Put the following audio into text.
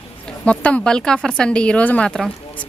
మొత్తం bulk offers అండి ఈరోజు మాత్రం.